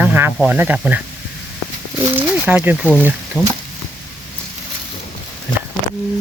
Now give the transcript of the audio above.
หาพอนะจ๊ะพุ่นน่ะ อุ้ย ขาวจนพูนอยู่ ถม พุ่นน่ะ